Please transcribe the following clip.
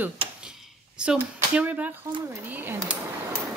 So here we're back home already, and.